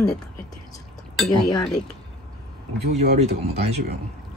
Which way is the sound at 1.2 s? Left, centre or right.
Centre.